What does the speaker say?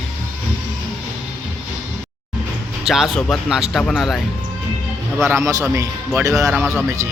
चहा सोबत नाश्ता पण आलाय. बाबा रामास्वामी बॉडी बघा रामास्वामीची.